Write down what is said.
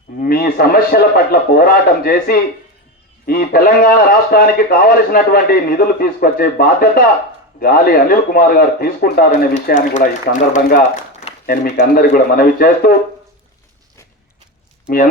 మీ సమస్యల పట్ల పోరాటం చేసి ఈ తెలంగాణ రాష్ట్రానికి కావలసినటువంటి నిధులు తీసుకొచ్చే బాధ్యత గాలి అనిల్ కుమార్ గారు తీసుకుంటారనే విషయాన్ని కూడా ఈ సందర్భంగా నేను మీకు అందరికీ కూడా మనవి చేస్తూ మీ.